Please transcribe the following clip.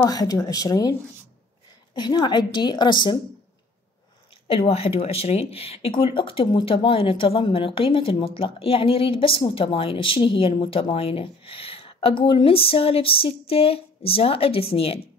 21. هنا عندي رسم 21، يقول اكتب متباينة تضمن القيمة المطلق، يعني يريد بس متباينة. شنو هي المتباينة؟ أقول من سالب 6 زائد 2.